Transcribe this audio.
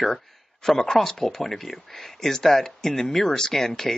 From a cross-pole point of view is that in the mirror scan case,